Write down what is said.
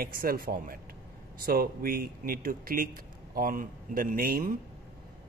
Excel format. So we need to click on the name.